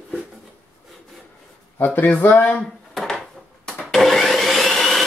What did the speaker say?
Отрезаем.